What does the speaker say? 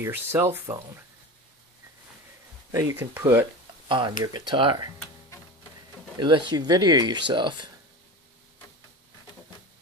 Your cell phone that you can put on your guitar. It lets you video yourself.